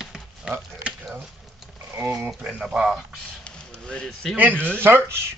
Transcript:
Oh, there we go. Open the box. Well, it is sealed In good. search.